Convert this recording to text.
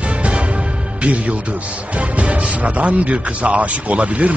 Bir yıldız sıradan bir kıza aşık olabilir mi?